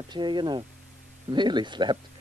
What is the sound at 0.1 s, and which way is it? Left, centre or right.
A man's voice, centre.